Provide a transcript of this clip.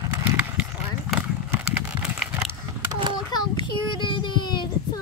This one. Oh, look how cute it is. It's